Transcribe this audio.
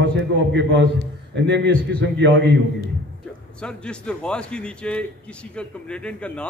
तो आपके पास NMS किस्म की आ गई होंगी। सर, जिस दरख्वास्त के नीचे किसी का कंप्लेनेंट का नाम।